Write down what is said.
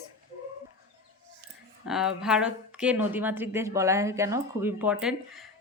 ভারতকে নদীমাতৃক দেশ বলা হয় কেন? খুব ইম্পর্টেন্ট।